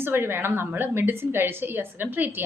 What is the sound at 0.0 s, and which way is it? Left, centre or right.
A woman's voice, right.